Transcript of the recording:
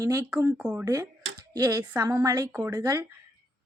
இணைக்கும் கோடு. ஏ. சமமலை கோடுகள்.